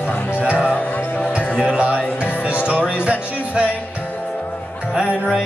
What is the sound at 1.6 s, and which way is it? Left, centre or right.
Music, right.